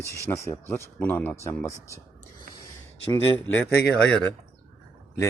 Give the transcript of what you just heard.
Geçiş nasıl yapılır? Bunu anlatacağım basitçe. Şimdi LPG ayarı.